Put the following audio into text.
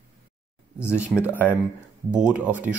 Sich mit einem Boot auf die